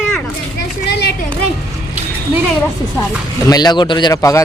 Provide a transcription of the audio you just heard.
మెల్లగా కొట్టురు జర పగ.